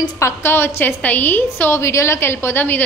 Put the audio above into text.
పక్కా వచ్చేస్తాయి. సో వీడియోలోకి వెళ్ళిపోదాం. ఇది.